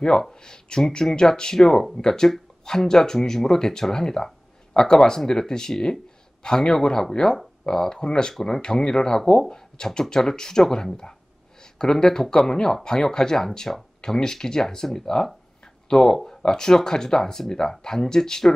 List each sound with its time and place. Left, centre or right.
0.2 s speech: centre